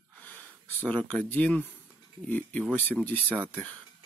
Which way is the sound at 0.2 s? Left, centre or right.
Left.